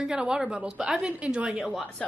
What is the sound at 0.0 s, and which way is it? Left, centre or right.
A woman's voice, centre.